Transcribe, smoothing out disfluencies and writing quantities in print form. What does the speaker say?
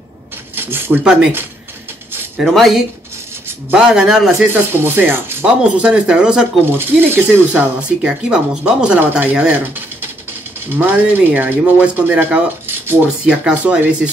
Disculpadme. Pero Magic va a ganar las estas como sea. Vamos a usar nuestra Groza como tiene que ser usado. Así que aquí vamos, vamos a la batalla, a ver. Madre mía, yo me voy a esconder acá por si acaso. Hay veces.